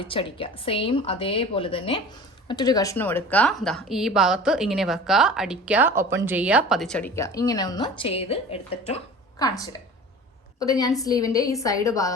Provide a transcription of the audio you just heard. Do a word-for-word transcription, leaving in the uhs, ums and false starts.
പതിച്ചടിക്കുക. Same അതേപോലെ തന്നെ മറ്റൊരു കഷ്ണം എടുക്കുക. ദാ ഈ ഭാഗത്ത് ഇങ്ങനെ വെക്കുക, അടിക്കുക, ഓപ്പൺ ചെയ്യുക, പതിച്ചടിക്കുക. ഇങ്ങനെ ഒന്ന് ചെയ്ത് എടുത്തിട്ടും കാണിച്ചു തരാം. അപ്പോൾ ഇത് ഞാൻ സ്ലീവിന്റെ ഈ സൈഡ് ഭാഗം.